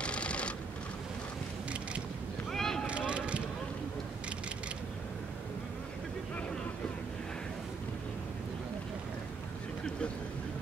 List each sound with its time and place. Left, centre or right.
0.0 s a sound: left
2.5 s boat: centre
3.1 s vehicle: right